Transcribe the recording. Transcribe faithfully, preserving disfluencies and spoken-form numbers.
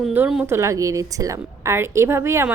সুন্দর মতো লাগিয়ে নিচ্ছিলাম। আর এভাবেই আমার।